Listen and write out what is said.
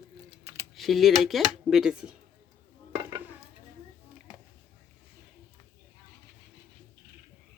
শিল্লি রেখে বেটেছি।